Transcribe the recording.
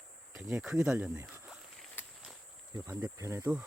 굉장히 크게 달렸네요. 이 반대편에도.